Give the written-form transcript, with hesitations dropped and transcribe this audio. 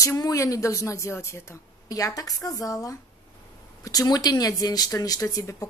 Почему я не должна делать это? Я так сказала. Почему ты не оденешь то, что тебе.